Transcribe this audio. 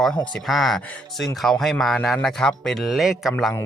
2565 ซึ่งเขาให้มานั้นนะครับเป็นเลขกำลัง